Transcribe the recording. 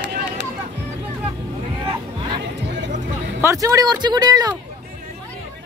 കുറച്ചും കൂടി, കുറച്ചും കൂടിയേ ഉള്ളൂ.